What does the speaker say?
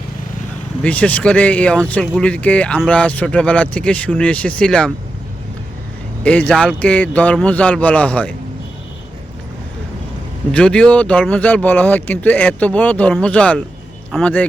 বিশেষ করে এই অঞ্চলগুলিকে আমরা ছোটোবেলা থেকে শুনে এসেছিলাম, এই জালকে ধর্মজাল বলা হয়। যদিও ধর্মজাল বলা হয়, কিন্তু এত বড় ধর্মজাল আমাদের।